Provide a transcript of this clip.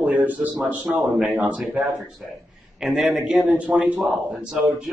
There's this much snow in May on St. Patrick's Day. And then again in 2012. And so